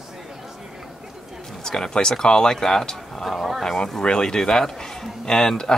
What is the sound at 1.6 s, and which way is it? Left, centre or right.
Speech, left.